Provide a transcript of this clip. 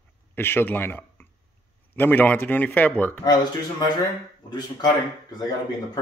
It should line up. Then we don't have to do any fab work. All right, let's do some measuring. We'll do some cutting because they got to be in the